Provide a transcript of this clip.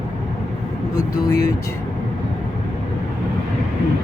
Будують.